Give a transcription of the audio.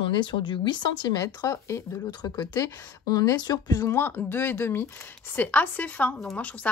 On est sur du 8 cm et de l'autre côté, on est sur plus ou moins 2,5. C'est assez fin, donc moi je trouve ça